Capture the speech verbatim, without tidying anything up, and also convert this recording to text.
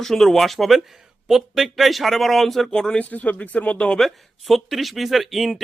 সুন্দর ওয়াশ পাবেন। প্রত্যেকটাই সাড়ে বারো আউন্সের cotton stitch fabrics এর মধ্যে হবে। ছত্রিশ পিসের ইনটেক।